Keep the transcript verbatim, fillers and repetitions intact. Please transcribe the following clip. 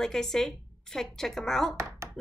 Like I say, check, check them out.